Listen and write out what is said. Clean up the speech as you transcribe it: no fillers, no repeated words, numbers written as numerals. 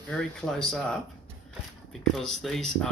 Very close up, because these are